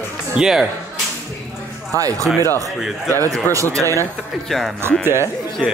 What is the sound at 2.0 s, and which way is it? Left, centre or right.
Speech, right.